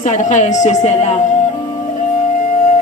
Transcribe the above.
S'adresse ces larmes.